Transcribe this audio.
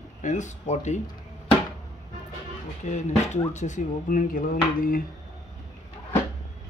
Friends 40. Okay, next వచ్చేసి ఓపెనింగ్కి ఎలా ఉంది ఇది?